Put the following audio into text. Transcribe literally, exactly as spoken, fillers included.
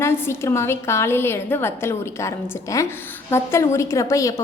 நாள் சீக்கிரமாகவே காலையில் எழுந்து வத்தல் உரிக்க ஆரம்பிச்சிட்டேன். வத்தல் உரிக்கிறப்ப எப்போ